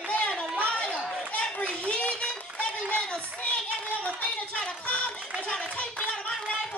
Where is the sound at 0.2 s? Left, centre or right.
Left.